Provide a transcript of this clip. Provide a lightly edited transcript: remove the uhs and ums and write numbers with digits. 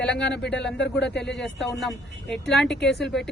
తెలంగాణ బిడ్డలందరూ కూడా తెలియజేస్తా ఉన్నాం, ఎట్లాంటి కేసులు పెట్టి.